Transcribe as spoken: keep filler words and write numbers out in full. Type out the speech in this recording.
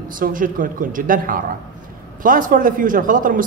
شو تكون؟ تكون جدا حارة. Plans for the future، خطط.